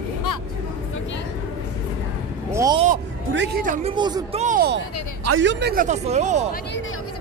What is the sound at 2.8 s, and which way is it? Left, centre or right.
Music, right.